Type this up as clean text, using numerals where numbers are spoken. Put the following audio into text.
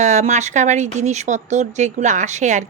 মাসকাবারি জিনিসপত্র যেগুলো আসে আর।